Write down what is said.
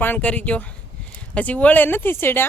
પાણ કરી ગયો. હજી ઓળે નથી ચડ્યા.